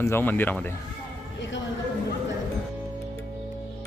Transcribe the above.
जाऊ मंदिरामध्ये.